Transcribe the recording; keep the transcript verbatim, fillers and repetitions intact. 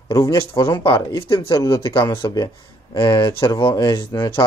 Również tworzą parę. I w tym celu dotykamy sobie czerwony,